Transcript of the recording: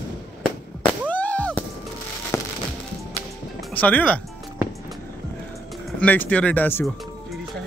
ସରିଗଲା, next year ଏଇଟା ଆସିବ।